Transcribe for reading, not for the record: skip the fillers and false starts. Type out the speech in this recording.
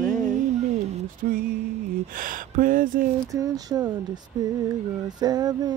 Ministry, Presenting Sean Spiger 7.